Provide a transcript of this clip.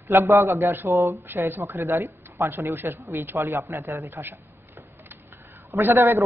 લગભગ 1100 શેર્સમાં ખરીદારી, 590 શેર્સમાં વેચવાલી આપને અત્યારે દેખાશે. આપણી સાથે હવે એક.